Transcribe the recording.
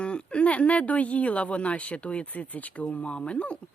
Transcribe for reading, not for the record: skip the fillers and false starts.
Не доїла вона ще тої цицечки у мами. Ну,